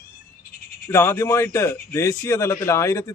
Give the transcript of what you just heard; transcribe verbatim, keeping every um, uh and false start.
ഇതാദ്യമായിട്ട് ദേശീയ തലത്തിൽ ആയിരത്തി.